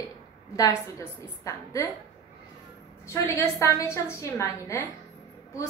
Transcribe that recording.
Ders videosu istendi. Şöyle göstermeye çalışayım ben yine. Bu